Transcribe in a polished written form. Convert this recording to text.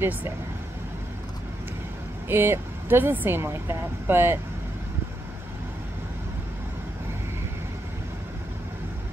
Is there. It doesn't seem like that, but.